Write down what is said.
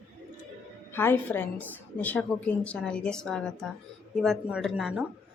Hi friends, Nisha cooking ಚಾನಲ್ಗೆ ಸ್ವಾಗತ. ಇವತ್ತು ನೋಡ್ರಿ, ನಾನು.